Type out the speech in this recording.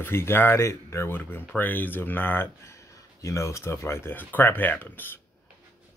If he got it, there would have been praise. If not, you know, stuff like that. Crap happens.